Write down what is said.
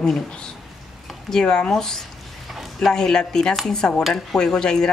Minutos. Llevamos la gelatina sin sabor al fuego ya hidratada.